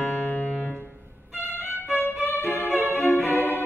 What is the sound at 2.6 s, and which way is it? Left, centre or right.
Violin, right.